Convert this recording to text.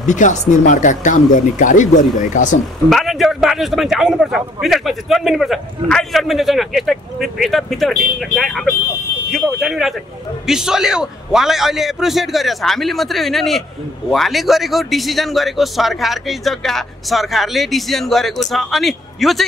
विकास निर्माणका काम गर्ने कार्य गरिरहेका छन्। बालन जस्तो मान्छे आउनुपर्छ, विदेश मान्छे जन्मिनुपर्छ, अहिले जन्मिँदैन छैन। यस्ता यस्ता विद्यार्थी हाम्रो युवक जन्मिरहेको छन्। विश्वले उहाँलाई अहिले एप्रिसिएट गरिरहेछ, हामीले मात्रै होइन नि, उहाँले गरेको डिसिजन गरेको सरकारकै जग्गा सरकारले डिसिजन गरेको छ। अनि यो चाहिँ।